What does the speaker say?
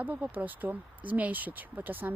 Albo po prostu zmniejszyć, bo czasami